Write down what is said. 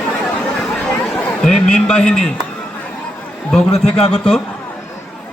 এই মিম বাহিনী বগুড়া থেকে আগত।